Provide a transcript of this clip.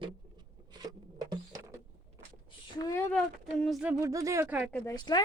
Şuraya baktığımızda burada da yok arkadaşlar.